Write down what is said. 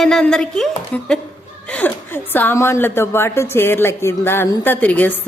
అందరికీ సామాన్లతో పాటు చీరల కింద అంతా తిరిగేస్తుంది.